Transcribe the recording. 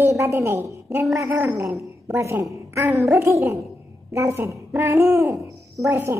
थैयोबा दिनै नों मा खालामगोन? बयफ्रेन्ड, आंबो थैगोन। गार्लफ्रेन्ड, मानो? बयफ्रेन्ड।